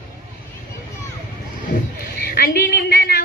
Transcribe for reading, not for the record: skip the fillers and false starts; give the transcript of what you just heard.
ಅಂದಿನಿಂದ ನಾವು.